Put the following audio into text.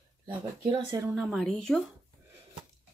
Quiero hacer un amarillo.